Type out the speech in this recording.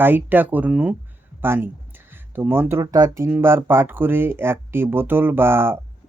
কাইটটা করনু পানি। তো মন্ত্রটা তিনবার পাঠ করে একটি বোতল বা।